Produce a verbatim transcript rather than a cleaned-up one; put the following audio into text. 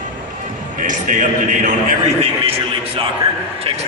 And stay up to date on everything Major League Soccer. Check.